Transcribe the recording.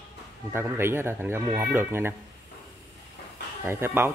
Người ta cũng nghỉ hết rồi, thành ra mua không được nha anh em. Để phép báo.